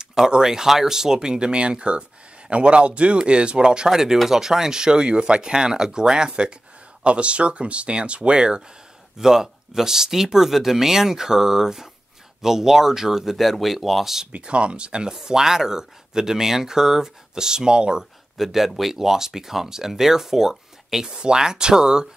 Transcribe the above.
or a higher sloping demand curve. And what I'll try to do is I'll try and show you, if I can, a graphic of a circumstance where the steeper the demand curve, the larger the deadweight loss becomes. And the flatter the demand curve, the smaller the deadweight loss becomes. And therefore, a flatter